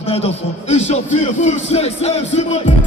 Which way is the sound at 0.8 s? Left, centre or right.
Left.